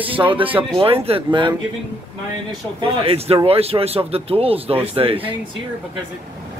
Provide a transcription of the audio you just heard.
So disappointed, man. I'm giving my initial thoughts. It's the Rolls Royce of the tools those days. This thing hangs here because it.